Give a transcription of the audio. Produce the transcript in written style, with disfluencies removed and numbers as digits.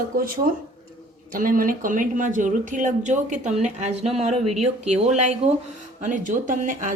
શકો છો. તમે મને કમેન્ટમાં જરૂરથી લખજો કે તમને આજનો મારો વિડીયો કેવો લાગ્યો અને જો તમને.